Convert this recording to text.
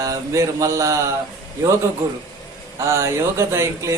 ಮೇರು ಮಲ್ಲ ಯೋಗ ಗುರು. ಆ ಯೋಗದ ಎಂಕ್ಲೆ.